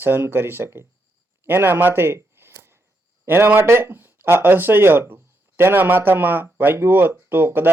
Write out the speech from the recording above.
સહન કરી શકે? એના માટે આ અસહ્ય હતું. તેના માથામાં વાગ્યું હોત તો કદાચ.